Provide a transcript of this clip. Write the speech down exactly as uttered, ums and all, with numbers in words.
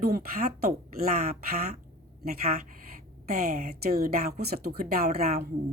ดุมพระตกลาภะนะคะ แต่เจอดาวคู่ศัตรูคือดาวราหู